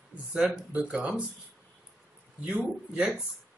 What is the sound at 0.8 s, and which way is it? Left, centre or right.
Speech, centre.